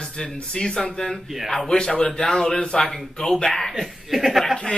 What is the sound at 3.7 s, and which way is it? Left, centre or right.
Speech, centre.